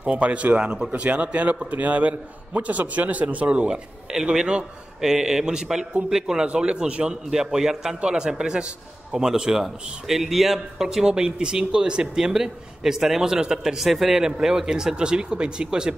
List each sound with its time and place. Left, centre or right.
0.1 s a man's voice: right; by 6.4 s centre
6.4 s a man's voice: right
9.1 s a man's voice: centre
11.1 s a man's voice: centre